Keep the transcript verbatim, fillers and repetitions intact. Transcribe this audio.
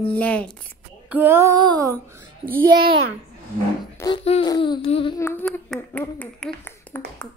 Let's go. Yeah.